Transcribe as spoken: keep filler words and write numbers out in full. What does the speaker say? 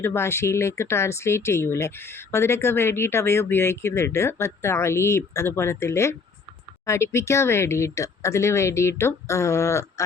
ഭാഷയിലേക്ക് ട്രാൻസ്ലേറ്റ് ചെയ്യൂലേ, അപ്പോൾ അതിനൊക്കെ വേണ്ടിയിട്ട് അവയെ ഉപയോഗിക്കുന്നുണ്ട്. വത്താലീം, അതുപോലെ തന്നെ പഠിപ്പിക്കാൻ വേണ്ടിയിട്ട്, അതിന് വേണ്ടിയിട്ടും.